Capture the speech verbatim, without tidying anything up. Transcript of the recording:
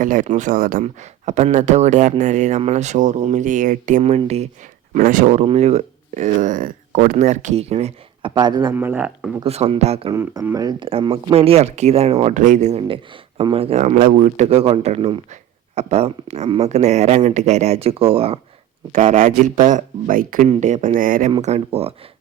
എല്ലാവർക്കും സ്വാഗതം. അപ്പം ഇന്നത്തെ വീഡിയോ പറഞ്ഞാൽ നമ്മളെ ഷോറൂമിൽ A T M ഉണ്ട്. നമ്മളെ ഷോറൂമിൽ കൊടുന്ന് ഇറക്കിയിരിക്കണേ. അപ്പം അത് നമ്മളെ നമുക്ക് സ്വന്തമാക്കണം. നമ്മൾ നമുക്ക് വേണ്ടി ഇറക്കിയതാണ്, ഓർഡർ ചെയ്ത് കണ്ട്. അപ്പം നമ്മൾക്ക് നമ്മളെ വീട്ടിലേക്ക് കൊണ്ടുവരണം. അപ്പം നമുക്ക് നേരെ അങ്ങോട്ട് ഗരാജിൽ പോവാം. ഗരാജിൽ ഇപ്പം ബൈക്കുണ്ട്. അപ്പം നേരെ നമുക്ക് അങ്ങോട്ട് പോവാം.